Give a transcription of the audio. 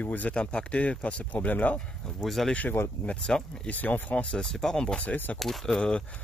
Si vous êtes impacté par ce problème-là, vous allez chez votre médecin. Ici en France, c'est pas remboursé, ça coûte.